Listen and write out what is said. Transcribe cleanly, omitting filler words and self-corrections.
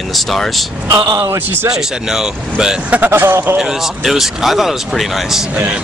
In the stars. What'd she say? She said no, but it was. I thought it was pretty nice. I mean,